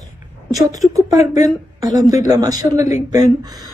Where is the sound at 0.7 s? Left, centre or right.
Centre.